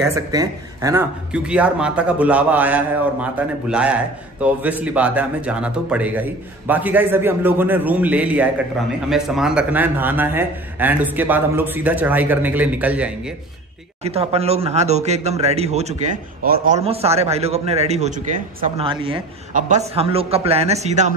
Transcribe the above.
कह सकते हैं, है ना, क्योंकि यार माता का बुलावा आया है और माता ने बुलाया है तो ऑब्वियसली बात है हमें जाना तो पड़ेगा ही। बाकी गाइस अभी हम लोगों ने रूम ले लिया है कटरा में, हमें सामान रखना है, नहाना है एंड उसके बाद हम लोग सीधा चढ़ाई करने के लिए निकल जाएंगे। ठीक है, तो अपन लोग नहा धो के एकदम रेडी हो चुके हैं और ऑलमोस्ट सारे भाई लोग अपने रेडी हो चुके हैं, सब नहा लिए हैं। अब बस हम लोग का प्लान है सीधा हम